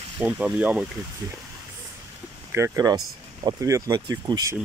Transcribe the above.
Вон там ямы какие. Как раз ответ на текущий.